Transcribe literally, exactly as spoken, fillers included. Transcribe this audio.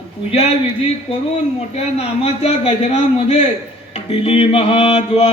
पूजा विधी करून मोठ्या नामाच्या गजरामध्ये दिली महाद्वार.